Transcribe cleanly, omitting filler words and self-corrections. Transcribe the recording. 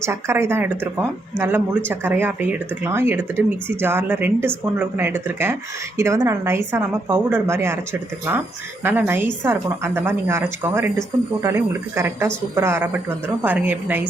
சர்க்கரை தான் எடுத்திருக்கோம். நல்ல முழு சர்க்கரையாக அப்படியே எடுத்துக்கலாம். எடுத்துகிட்டு மிக்சி ஜாரில் 2 ஸ்பூன் அளவுக்கு நான் எடுத்திருக்கேன். இதை வந்து நல்லா நைஸாக நம்ம பவுடர் மாதிரி அரைச்சி எடுத்துக்கலாம். நல்லா நைஸாக இருக்கணும். அந்த மாதிரி நீங்கள் அரைச்சிக்கோங்க. 2 ஸ்பூன் போட்டாலே உங்களுக்கு கரெக்டாக சூப்பராக அரைப்பட்டு வந்துடும். பாருங்கள் எப்படி நைஸாக.